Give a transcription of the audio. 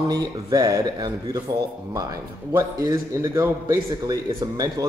OmniVed and Beautiful Mind. What is indigo? Basically, it's a mental